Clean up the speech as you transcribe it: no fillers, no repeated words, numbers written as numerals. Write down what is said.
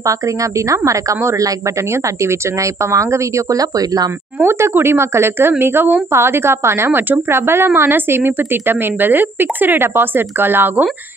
பார்க்குறீங்க அப்படின்னா மறக்காம ஒரு லைக் பட்டனையும் தட்டி விட்டுருங்க. இப்போ வாங்க வீடியோக்குள்ளே போயிடலாம். மூத்த குடிமக்களுக்கு மிகவும் பாதுகாப்பான மற்றும் பிரபலமான சேமிப்பு திட்டம் என்பது பிக்ஸ்டு டெபாசிட்கள் ஆகும்.